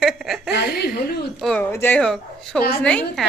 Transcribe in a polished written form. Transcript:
হলুদ। ও যাই হোক, সবুজ নেই। হ্যাঁ।